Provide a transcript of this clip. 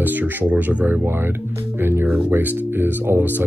Your shoulders are very wide and your waist is all of a sudden.